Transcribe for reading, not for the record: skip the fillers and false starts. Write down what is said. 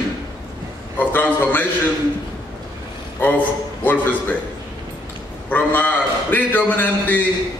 Of transformation of Walvis Bay from a predominantly